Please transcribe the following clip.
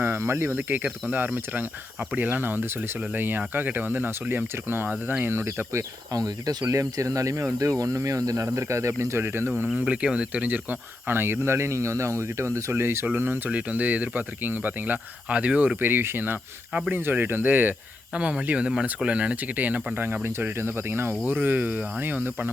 மல்லி வந்து கேட்கறதுக்கு வந்து ஆரம்பிச்சிடுறாங்க. அப்படியெல்லாம் நான் வந்து சொல்லலை, என் அக்கா கிட்ட வந்து நான் சொல்லி அனுப்பிச்சிருக்கணும், அதுதான் என்னுடைய தப்பு. அவங்கக்கிட்ட சொல்லி அனுப்பிச்சிருந்தாலுமே வந்து ஒன்றுமே வந்து நடந்திருக்காது அப்படின்னு சொல்லிட்டு வந்து உங்களுக்கே வந்து தெரிஞ்சிருக்கும். ஆனால் இருந்தாலே நீங்கள் வந்து அவங்கக்கிட்ட வந்து சொல்லணும்னு சொல்லிட்டு வந்து எதிர்பார்த்துருக்கீங்க பார்த்தீங்களா, அதுவே ஒரு பெரிய விஷயந்தான் அப்படின்னு சொல்லிட்டு வந்து நம்ம மல்லி வந்து மனசுக்குள்ளே நினச்சிக்கிட்டே என்ன பண்ணுறாங்க அப்படின்னு சொல்லிட்டு வந்து பார்த்திங்கன்னா ஒரு ஆணையம் வந்து பண்ண.